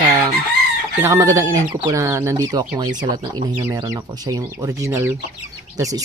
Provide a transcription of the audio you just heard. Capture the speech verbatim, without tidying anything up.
Uh, pinakamagandang inahin ko po na nandito ako ngayon sa lahat ng inahin na meron ako. Siya yung original. Tas.